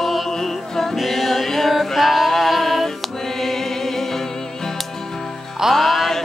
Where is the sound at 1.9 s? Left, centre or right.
Centre.